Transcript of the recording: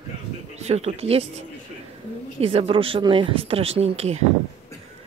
Все тут есть. И заброшенные страшненькие.